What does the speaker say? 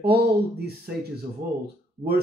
All these sages of old were